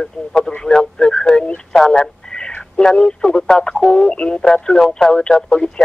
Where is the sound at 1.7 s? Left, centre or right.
Centre.